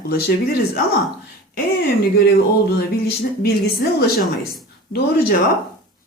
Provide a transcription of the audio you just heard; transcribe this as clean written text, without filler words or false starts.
Ulaşabiliriz ama en önemli görevi olduğuna bilgisine ulaşamayız. Doğru cevap.